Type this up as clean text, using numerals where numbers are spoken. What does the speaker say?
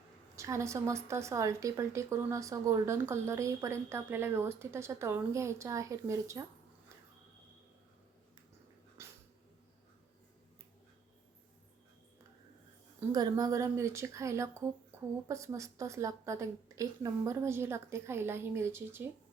छान असं मस्त असं अलटीपलटी करून असं गोल्डन कलर येईपर्यंत आपल्याला व्यवस्थित अशा तळून घ्यायच्या आहेत मिरच्या. गरमागरम मिरची खायला खूप खूपच मस्तच लागतात, एक नंबर भजी लागते खायला ही मिरचीची.